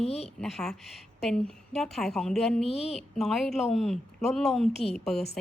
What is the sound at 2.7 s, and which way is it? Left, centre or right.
Speech, centre.